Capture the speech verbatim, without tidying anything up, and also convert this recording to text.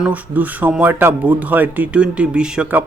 দুঃসময়টা বোধ হয় T twenty বিশ্বকাপ।